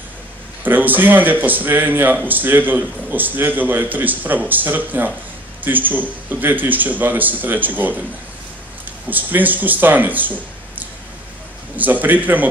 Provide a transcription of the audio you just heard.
Preuzimanje postrojenja uslijedilo je 31. srpnja 2023. godine. Uz plinsku stanicu za pripremu.